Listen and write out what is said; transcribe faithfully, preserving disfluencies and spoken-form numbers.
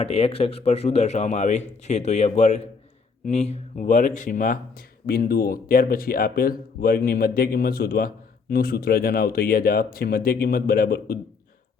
માટે એક્સ અક્ષ પર શું દર્શાવવામાં આવે છે? તો અહીંયા વર્ગની વર્ગ સીમા બિંદુઓ. ત્યાર પછી આપેલ વર્ગની મધ્ય કિંમત શોધવાનું સૂત્ર જણાવો. તો અહીંયા જવાબ છે મધ્ય કિંમત બરાબર.